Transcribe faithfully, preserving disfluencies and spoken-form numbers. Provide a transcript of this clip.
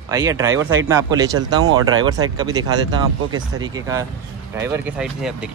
आइए driver side में आपको ले चलता हूँ और ड्राइवर साइड का भी दिखा देता हूँ आपको किस तरीके का ड्राइवर के साइड से अब दिख।